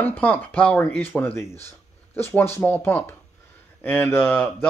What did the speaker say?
One pump powering each one of these. Just one small pump. And